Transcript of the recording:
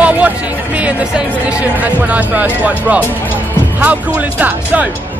Are watching me in the same position as when I first watched Rob. How cool is that? So,